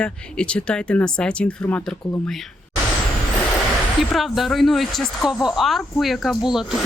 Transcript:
І читайте на сайті «Інформатор Коломия». І правда, руйнують частково арку, яка була тут.